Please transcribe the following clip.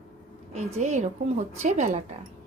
এই যে এরকম হচ্ছে বেলাটা।